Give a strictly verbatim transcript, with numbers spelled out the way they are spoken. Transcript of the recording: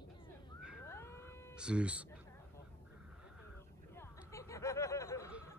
Süß.